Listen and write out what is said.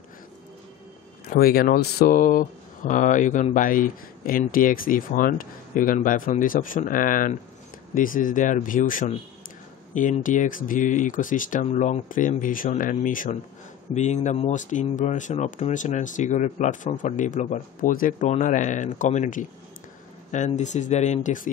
We can also you can buy NTX if want, you can buy from this option. And this is their vision, NTX view ecosystem long-term vision and mission, being the most innovation, optimization and secure platform for developer, project owner and community. And this is their NTX.